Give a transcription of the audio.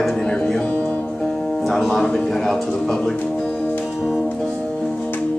Interview. Not a lot of it got out to the public.